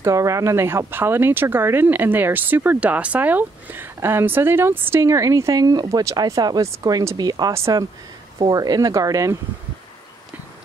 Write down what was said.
Go around and they help pollinate your garden, and they are super docile, so they don't sting or anything, which I thought was going to be awesome for in the garden.